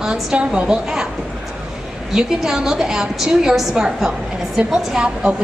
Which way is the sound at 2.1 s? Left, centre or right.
Centre.